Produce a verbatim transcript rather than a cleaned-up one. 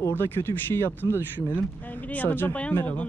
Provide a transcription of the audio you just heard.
Orada kötü bir şey yaptığımı da düşünmedim. Yani bir de yanında Sadece merhaba. bayan olduğunu.